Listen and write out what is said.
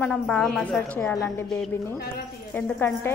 మనం బాగా మసాజ్ చేయాలండి బేబీని, ఎందుకంటే.